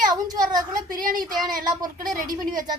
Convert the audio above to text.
அவிஞ்சு வர்றதுக்குள்ள பிரியாணிக்கு தேவையான எல்லா பொருட்களையும் ரெடி பண்ணி வச்சாச்சு.